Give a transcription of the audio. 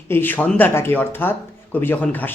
এই সন্ধ্যাটাকে, অর্থাৎ কবি যখন ঘাস।